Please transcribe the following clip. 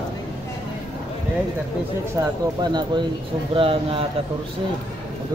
Okay, 36 sa ato pa na ako'y sobra nga 14.